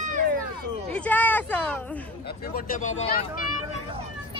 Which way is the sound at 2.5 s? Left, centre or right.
Left.